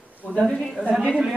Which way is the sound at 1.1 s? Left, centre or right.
Centre.